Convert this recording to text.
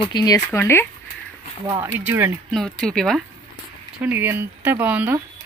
Booking చేసుకోండి. వా, ఇది చూడండి, నువ్వు చూపివా చూడండి, ఇది ఎంత బాగుందో.